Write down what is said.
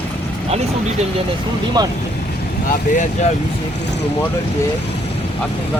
આની શું ડિટેલ છે અને શું ડિમાન્ડ છે? આ 2020-21નું મોડલ છે. આખી.